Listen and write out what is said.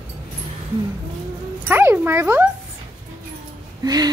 Hi, Marbles.